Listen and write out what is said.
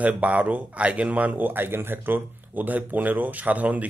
অধ্যায় 12 আইগেনমান ও eigen vector, অধ্যায় 15 সাধারণ।